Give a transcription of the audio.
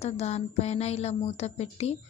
దానిపైన ఇలా మూత పెట్టి.